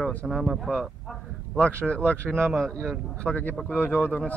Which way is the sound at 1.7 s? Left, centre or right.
Left.